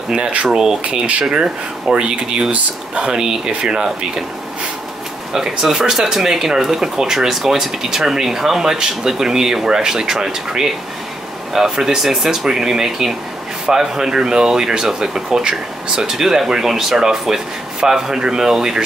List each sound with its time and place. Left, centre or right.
0.5 s speech: centre
5.3 s speech: centre